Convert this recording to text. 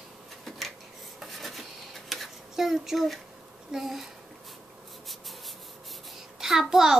用住呢，他不。